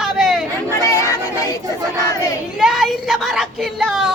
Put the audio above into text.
ഞങ്ങളെ ആകെ നയിച്ച സഖാവേ. ഇല്ല ഇല്ല, മറക്കില്ല.